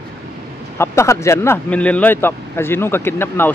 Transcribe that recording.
Hapta khat jen na, Minlen loi toh, ajinu ka kidnap nau.